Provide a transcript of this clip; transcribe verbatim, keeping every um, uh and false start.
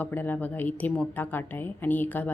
कपड्याला बघा इथे मोठा काटा आहे आणि एका.